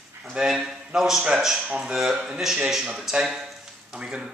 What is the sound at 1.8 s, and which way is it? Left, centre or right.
Speech, centre.